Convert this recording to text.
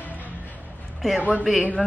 It would be even